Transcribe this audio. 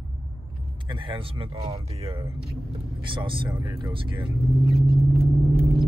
Enhancement on the exhaust sound. Here it goes again.